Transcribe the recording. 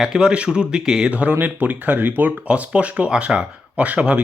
একেবারে শুরুর দিকে এ ধরনের পরীক্ষার রিপোর্ট অস্পষ্ট আসা অস্বাভাবিক।